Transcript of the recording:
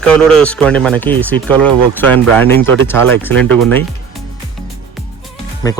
Cover కూడా చూసుకోండి, మనకి సీట్ కవర్ కూడా Volks wagon branding తోటి చాలా ఎక్సలెంట్గా ఉన్నాయి. మీకు.